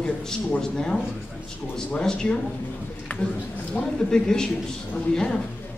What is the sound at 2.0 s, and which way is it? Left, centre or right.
Speech, centre.